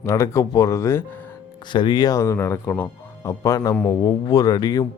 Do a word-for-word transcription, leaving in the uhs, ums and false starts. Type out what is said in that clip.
நடக்க போகிறது சரியாக வந்து நடக்கணும். அப்போ நம்ம ஒவ்வொரு அடியும்.